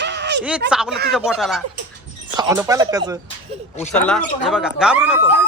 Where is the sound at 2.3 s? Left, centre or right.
Centre.